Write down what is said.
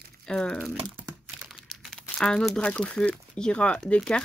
Un autre Dracaufeu. Il y aura des cartes.